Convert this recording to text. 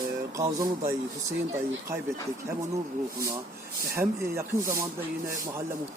Gavzalı dayıyı, Hüseyin dayıyı kaybettik. Hem onun ruhuna hem yakın zamanda yine mahalle muhtarı.